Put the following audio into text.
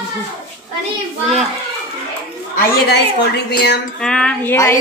अरे वाह। आइए guys cold drink पिए हम। हाँ ये।